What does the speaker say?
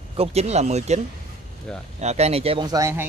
Cốt chính là 19. Rồi. Cây này chơi bonsai.